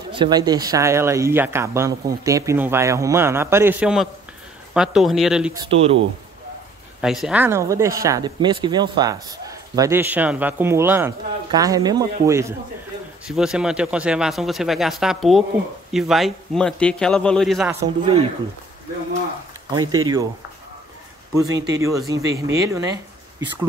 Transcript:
Você vai deixar ela aí acabando com o tempo e não vai arrumando? Apareceu uma torneira ali que estourou. Aí você, ah não, vou deixar, depois mês que vem eu faço. Vai deixando, vai acumulando. Carro é a mesma coisa. Se você manter a conservação, você vai gastar pouco e vai manter aquela valorização do veículo. Olha o interior. Pus o interiorzinho vermelho, né?